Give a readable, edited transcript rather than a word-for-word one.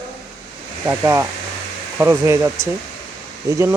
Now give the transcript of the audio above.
টাকা খরচ হয়ে যাচ্ছে। এই জন্য।